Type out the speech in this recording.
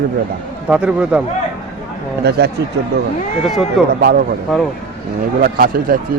দাম। দাঁতের উপরে দাম। এটা চাচ্ছি 14 করে। এটা 14। এটা 12 করে। 12। এগুলা খাসি চাচ্ছি।